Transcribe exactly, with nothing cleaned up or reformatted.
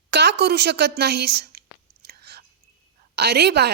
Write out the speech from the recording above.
का करू शकत नाहीस? अरे बाळा.